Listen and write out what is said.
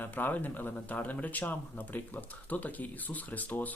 Правильним елементарним речам, наприклад, хто такий Ісус Христос.